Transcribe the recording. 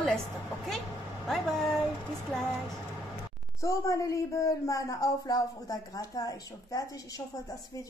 Lässt. Okay? Bye bye, bis gleich. So, meine Lieben, meine Auflauf oder Gratin ist schon fertig. Ich hoffe, das Video